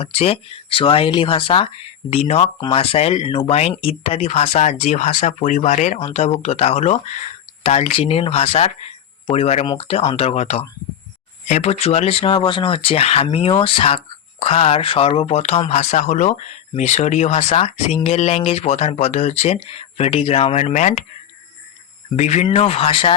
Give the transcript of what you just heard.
হচ্ছে সোয়াহিলি ভাষা, দিনক, মাসাইল, নুবাইন ইত্যাদি ভাষা যে ভাষা পরিবারের অন্তর্ভুক্ত তা হলো তালচিনিন ভাষার পরিবারের মধ্যে অন্তর্গত। এরপর 44 নম্বর প্রশ্ন হচ্ছে হামীয় শাখার সর্বপ্রথম ভাষা হলো মিশরীয় ভাষা। সিঙ্গেল ল্যাঙ্গুয়েজ প্রধান পদ্ধতি হচ্ছেন ব্রিটিশ গভর্নমেন্ট। বিভিন্ন ভাষার।